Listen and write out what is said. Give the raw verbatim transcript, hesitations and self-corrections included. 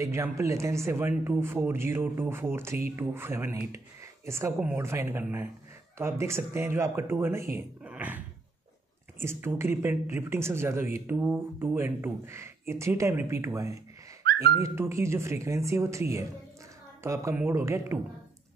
Example लेते हैं, जैसे one two four zero two four three two seven eight, इसका आपको मोड फाइंड करना है। तो आप देख सकते हैं जो आपका टू है ना, ये इस टू की रिपीट रिपीटिंग सबसे ज़्यादा हुई है, to to and to, ये three time repeat हुआ है, यानी टू की जो फ्रीक्वेंसी है वो थ्री है, तो आपका मोड हो गया टू।